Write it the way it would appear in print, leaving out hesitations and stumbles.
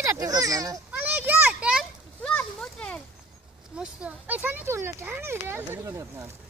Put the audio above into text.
इधर अपना ना। अले गया टेन ला मोटर। मस्त। ऐसा नहीं चलना, टेन इधर। ऐसा नहीं चलना अपना।